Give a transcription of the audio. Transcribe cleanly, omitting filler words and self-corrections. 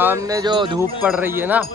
सामने जो धूप पड़ रही है ना,